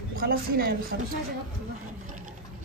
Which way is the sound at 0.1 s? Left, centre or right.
Right.